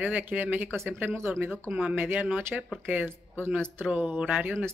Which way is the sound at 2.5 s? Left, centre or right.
Centre.